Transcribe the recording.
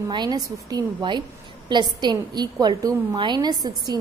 Minus 15y plus 10 equal to minus 16.